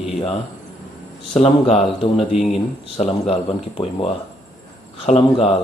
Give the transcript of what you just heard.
Hi a. Salam gal douna dingin salam galvan kipoimoh a. Khalam gal.